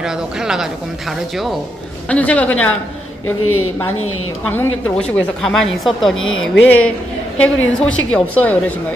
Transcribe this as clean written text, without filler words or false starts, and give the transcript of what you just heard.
라도 컬러가 조금 다르죠. 아니요, 제가 그냥 여기 많이 방문객들 오시고 해서 가만히 있었더니 왜 해그린 소식이 없어요 그러신 거예요.